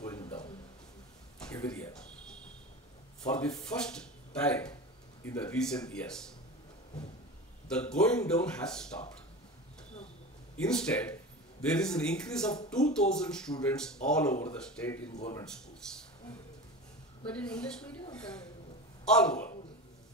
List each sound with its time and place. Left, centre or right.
0.0 s a sound: centre
1.5 s a sound: centre
3.3 s speech: centre
7.6 s speech: centre
10.6 s speech: centre
14.3 s speech: left
14.6 s speech: centre
17.3 s speech: centre